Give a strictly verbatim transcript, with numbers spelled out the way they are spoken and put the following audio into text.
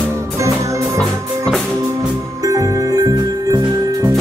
Yellow submarine.